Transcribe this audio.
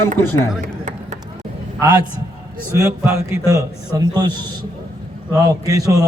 रामकृष्ण आहे. आज सुयोग पार्क इथं संतोष राव केशवराव.